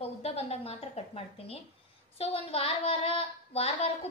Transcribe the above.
ಉದ್ದ ಬಂದಾಗ ಮಾತ್ರ ಕಟ್ ಮಾಡ್ತೀನಿ. ಸೊ ಒಂದು ವಾರ ವಾರಕ್ಕೂ.